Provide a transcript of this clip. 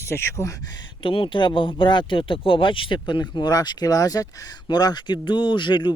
Листячко. Тому треба брати отако, бачите, по них мурашки лазять. Мурашки дуже люблять.